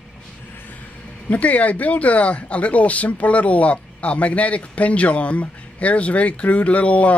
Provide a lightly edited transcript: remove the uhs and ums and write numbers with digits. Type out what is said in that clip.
Okay, I built a little simple little magnetic pendulum. Here's a very crude little